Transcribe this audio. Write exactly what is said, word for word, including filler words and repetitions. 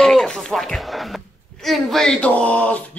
Invaders!